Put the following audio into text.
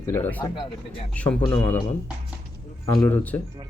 Pillar আছে, সম্পূর্ণ মালামাল আনলোড হচ্ছে।